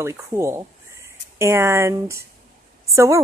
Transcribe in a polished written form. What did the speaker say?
Really cool. And so we're